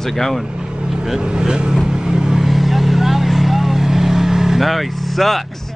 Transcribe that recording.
How's it going? Good, good. No, he sucks.